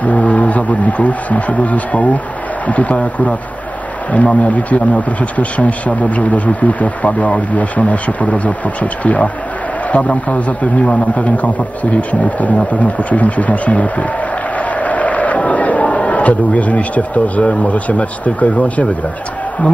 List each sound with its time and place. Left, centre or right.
0.0 s a man's voice: left